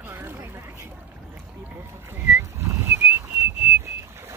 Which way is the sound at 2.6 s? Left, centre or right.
Right.